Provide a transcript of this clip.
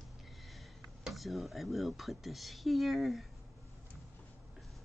So I will put this here.